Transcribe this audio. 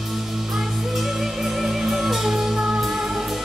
I see the light.